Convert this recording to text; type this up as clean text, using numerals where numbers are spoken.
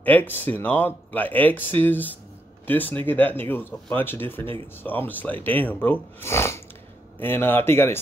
X and all, like X's, this nigga, that nigga, was a bunch of different niggas. So I'm just like, damn, bro. And I think I didn't.